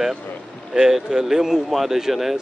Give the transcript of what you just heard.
Et que les mouvements de jeunesse.